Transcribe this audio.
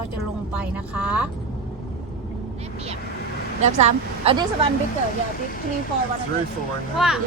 เราจะลงไปนะคะ ได้เปรียบ แบบสาม This one bigger, yeah, big, three for one. Three for 100.